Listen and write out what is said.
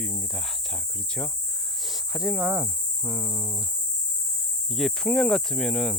입니다. 자, 그렇죠. 하지만 이게 풍년 같으면은.